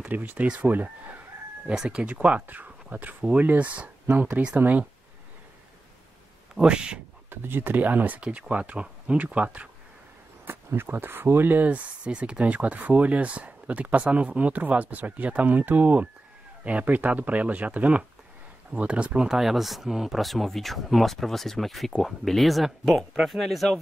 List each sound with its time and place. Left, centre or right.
0.1 s speech: right
1.7 s speech: centre; by 4.8 s right
6.5 s speech: centre
7.2 s speech: right
10.4 s speech: right; by 23.8 s centre